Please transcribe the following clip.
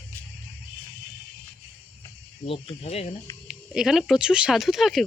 লোকজন থাকে এখানে? এখানে প্রচুর সাধু থাকে।